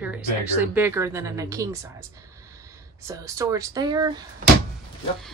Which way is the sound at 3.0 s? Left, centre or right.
Centre.